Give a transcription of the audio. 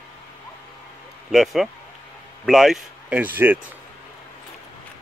Leffe, blijf en zit.